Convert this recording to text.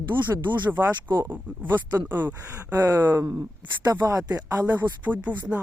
Дуже-дуже важко вставати, але Господь був з нами.